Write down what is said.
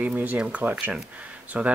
Museum collection. So that